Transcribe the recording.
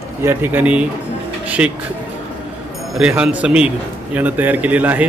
या ठिकाणी शेख रेहान समीर यानं तयार केलेला आहे.